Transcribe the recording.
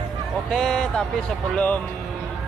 Oke, tapi sebelum